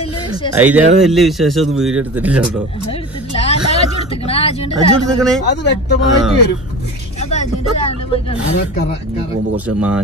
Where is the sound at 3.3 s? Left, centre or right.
Centre.